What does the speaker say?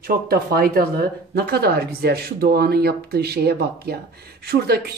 Çok da faydalı. Ne kadar güzel şu doğanın yaptığı şeye bak ya. Şurada.